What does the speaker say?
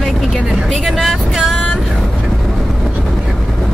Make me get a bigger Nerf gun.